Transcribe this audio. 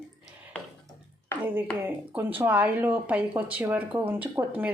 ఇది కొంచెం ఆయిల్ పైకి వచ్చే వరకు ఉంచి కొత్తిమీర.